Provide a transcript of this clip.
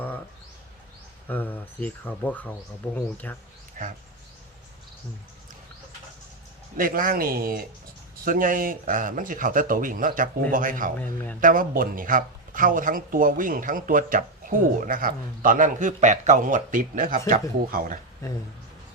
สิเข้าบ่เข้าก็บ่ฮู้จัก ครับ อืม เลขล่างนี่ ส่วนใหญ่มันสิเข้าแต่ตัววิ่งเนาะจับคู่บ่ให้เข้า แม่นๆ แต่ว่าบนนี่ครับ เข้าทั้งตัววิ่งทั้งตัวจับคู่นะครับ ตอนนั้นคือ8-9งวดติดนะครับ จับคู่เขานะ เออ